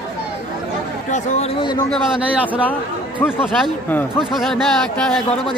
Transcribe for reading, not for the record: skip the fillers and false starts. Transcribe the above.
একটা আছে ওই লঙ্গে বাজার নেই আছে না, ঠুস খসাই, ঠুস খসাই মেয়ে একটা ঘরের মধ্যে।